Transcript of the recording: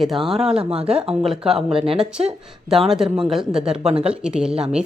தாராளமாக அவங்கள நினச்சி தான தர்மங்கள், இந்த தர்ப்பணங்கள் இது எல்லாமே.